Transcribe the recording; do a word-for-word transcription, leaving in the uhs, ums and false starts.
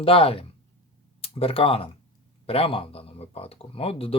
Далі. Беркана. Прямо в даному випадку. Ну, до.